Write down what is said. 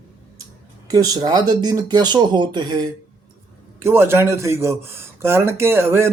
કે શ્રાદ્ધ દિન કેસો હોત હે? કેવો અજાણ્યો થઈ ગયો, કારણ કે હવે.